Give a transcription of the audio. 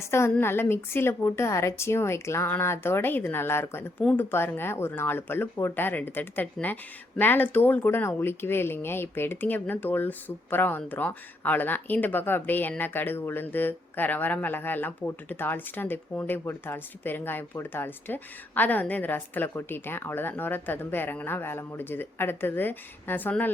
ரசத்தை வந்து நல்லா மிக்சியில் போட்டு அரைச்சியும் வைக்கலாம். ஆனால் அதோட இது நல்லாயிருக்கும். இந்த பூண்டு பாருங்கள், ஒரு 4 பல்லு போட்டேன், 2 தட்டு தட்டினேன். மேலே தோல் கூட நான் உளிக்கவே இல்லைங்க. இப்போ எடுத்தீங்க அப்படின்னா தோல் சூப்பராக வந்துடும். அவ்வளோதான். இந்த பக்கம் அப்படியே எண்ணெய், கடுகு, உளுந்து, வரமிளகாய் எல்லாம் போட்டுட்டு தாளிச்சிட்டு, அந்த பூண்டையும் போட்டு தாளிச்சிட்டு, பெருங்காயம் போட்டு தாளிச்சிட்டு அதை வந்து இந்த ரசத்தில் கொட்டிட்டேன். அவ்வளோதான். நுர ததும்ப இறங்குனா வேலை முடிஞ்சுது. அடுத்தது நான் சொன்ன.